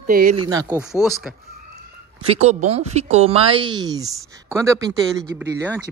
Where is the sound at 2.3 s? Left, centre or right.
Centre.